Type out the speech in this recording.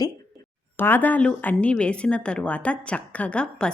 పాదాలు అన్నీ వేసిన తరువాత చక్కగా.